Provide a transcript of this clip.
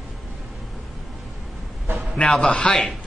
Now the height.